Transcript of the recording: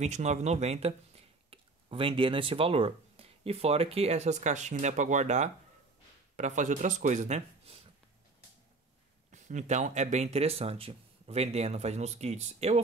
R$ 29,90 vendendo esse valor. E fora que essas caixinhas dá para guardar para fazer outras coisas, né? Então é bem interessante. Vendendo, fazendo os kits. Eu vou